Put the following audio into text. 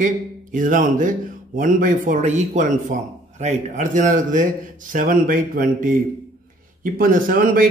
இதுதான் வந்து 1/4 equivalent form. Right, அடுத்து என்ன இருக்குது? 7/20. இப்போ இந்த 7 பை